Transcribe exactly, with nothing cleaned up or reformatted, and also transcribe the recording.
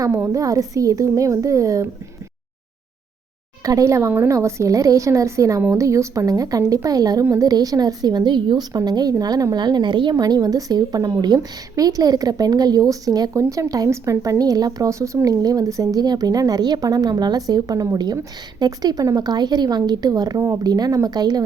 நம்ம வந்து அரிசி எதுவுமே வந்து கடையில் வாங்கணும்னு அவசியம் இல்லை. ரேஷன் அரிசி நாம் வந்து யூஸ் பண்ணுங்கள். கண்டிப்பாக எல்லோரும் வந்து ரேஷன் அரிசி வந்து யூஸ் பண்ணுங்கள். இதனால் நம்மளால் நிறைய மணி வந்து சேவ் பண்ண முடியும். வீட்டில் இருக்கிற பெண்கள் யோசிச்சிங்க, கொஞ்சம் டைம் ஸ்பெண்ட் பண்ணி எல்லா ப்ராசஸும் நீங்களே வந்து செஞ்சீங்க அப்படின்னா நிறைய பணம் நம்மளால் சேவ் பண்ண முடியும். நெக்ஸ்ட்டு இப்போ நம்ம காய்கறி வாங்கிட்டு வர்றோம் அப்படின்னா நம்ம கையில்.